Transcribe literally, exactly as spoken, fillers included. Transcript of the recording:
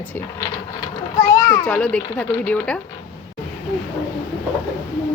আছে। তো চলো দেখতে থাকো ভিডিওটা।